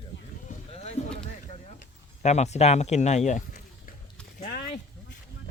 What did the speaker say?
ไปหมักซิดามากินหน่อยเอ้ย ยาย